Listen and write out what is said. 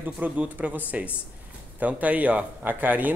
Do produto para vocês. Então tá aí, ó, a Karina.